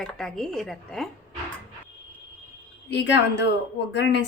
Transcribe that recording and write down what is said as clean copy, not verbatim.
ಪರ್ಫೆಕ್ಟಾಗಿ ಇರುತ್ತೆ. ಈಗ ಒಂದು ಒಗ್ಗರಣೆ.